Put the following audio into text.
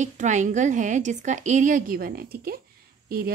एक ट्राइंगल है जिसका एरिया गिवन है, ठीक है, एरिया।